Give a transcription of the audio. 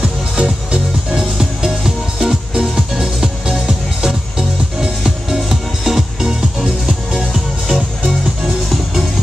(no speech)